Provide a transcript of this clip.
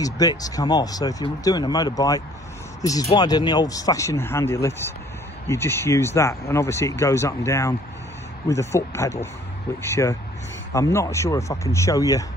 Bits come off, so if you're doing a motorbike, this is wider than the old-fashioned Handilifts. You just use that, and obviously it goes up and down with a foot pedal, which I'm not sure if I can show you.